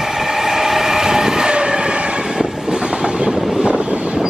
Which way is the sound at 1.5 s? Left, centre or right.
Right.